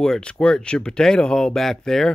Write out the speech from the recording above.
Where it squirts your potato hull back there.